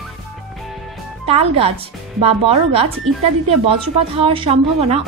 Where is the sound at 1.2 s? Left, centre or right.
Centre.